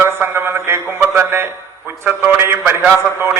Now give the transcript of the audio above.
സംഘം എന്ന് കേൾക്കുമ്പോൾ തന്നെ പുച്ഛത്തോടെയും പരിഹാസത്തോടെയും.